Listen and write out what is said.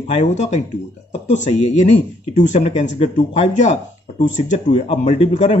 5 होता कहीं 2 होता, तब तो सही है। ये नहीं कि 2 से हमने कैंसिल कर 2 5 जा और 2 6 जा 2, अब मल्टीपल कर रहे हैं।